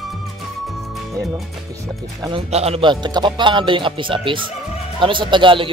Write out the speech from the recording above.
Ayan, no? Apis-apis. Ano ba? Kapampangan ba yung apis-apis? Ano sa Tagalog?